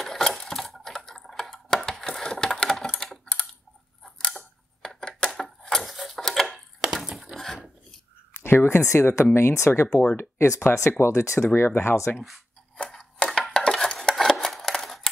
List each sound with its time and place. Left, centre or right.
0.0 s typewriter: centre
4.0 s scissors: centre
4.8 s a sound: centre
8.4 s speech: left
13.2 s dishes: centre
14.1 s scissors: centre